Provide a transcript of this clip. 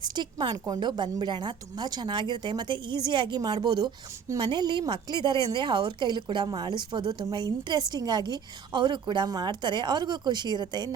Stick ಮಾಡಿಕೊಂಡು ಬಂದ್ಬಿಡೋಣ. ತುಂಬ ಚೆನ್ನಾಗಿರುತ್ತೆ ಮತ್ತು ಈಸಿಯಾಗಿ ಮಾಡ್ಬೋದು. ಮನೆಯಲ್ಲಿ ಮಕ್ಕಳಿದ್ದಾರೆ ಅಂದರೆ ಅವ್ರ ಕೈಲೂ ಕೂಡ ಮಾಡಿಸ್ಬೋದು. ತುಂಬ ಇಂಟ್ರೆಸ್ಟಿಂಗಾಗಿ ಅವರು ಕೂಡ ಮಾಡ್ತಾರೆ, ಅವ್ರಿಗೂ ಖುಷಿ ಇರುತ್ತೆ.